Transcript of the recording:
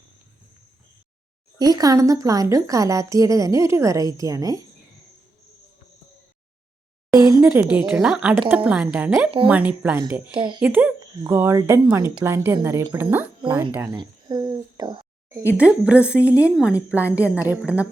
ഈ കാണുന്ന പ്ലാന്റും കലാത്തിയുടെ തന്നെ ഒരു വെറൈറ്റിയാണ്. സെയിലിന് റെഡി ആയിട്ടുള്ള അടുത്ത പ്ലാന്റാണ് മണി പ്ലാന്റ്. ഇത് golden money plant എന്നറിയപ്പെടുന്ന പ്ലാന്റാണ്. ഇത് Brazilian money plant എന്നറിയപ്പെടുന്ന.